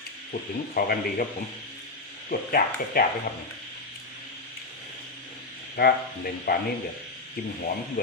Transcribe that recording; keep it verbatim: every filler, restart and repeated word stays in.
พูดถึงเข้ากันดีครับผม จวดจ้าบจวดจ้าบไปครับนี่ ถ้าหนึ่งป่านนี้เดี๋ยวกินหอม